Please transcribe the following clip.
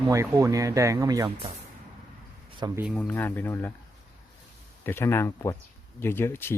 มวยคู่นี้แดงก็ไม่ยอมตอบ ซอมบี้งุนงานไปนู่นแล้ว เดี๋ยวถ้านางปวดเยอะๆฉี่